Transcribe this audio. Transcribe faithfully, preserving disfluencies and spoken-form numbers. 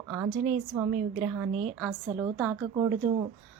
ఆంజనేయ స్వామి విగ్రహాన్ని అస్సలు తాకకూడదు.